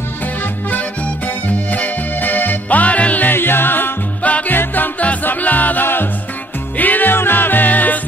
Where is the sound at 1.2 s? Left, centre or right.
Left.